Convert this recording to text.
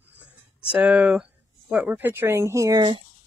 So what we're picturing here